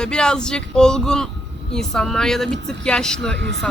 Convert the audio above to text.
Birazcık olgun insanlar ya da bir tık yaşlı insanlar.